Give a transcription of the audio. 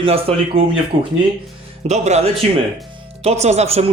Na stoliku u mnie w kuchni. Dobra, lecimy. To, co zawsze